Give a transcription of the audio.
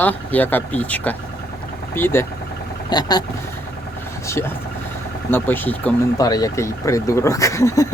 А, яка пічка. Піде. Щас. Напишіть коментар, який придурок.